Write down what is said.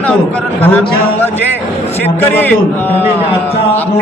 अनुकरण करणार जे शेतकरी.